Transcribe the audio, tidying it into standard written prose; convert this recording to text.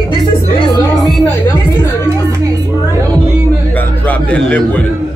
This is business. Don't mean nothing. Don't mean nothing. Don't mean nothing. Gotta drop that lip with it.